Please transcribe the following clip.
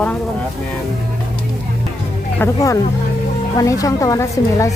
นะทุกคน ค่ะทุกคน วันนี้ช่องตะวันรัศมีไลฟ์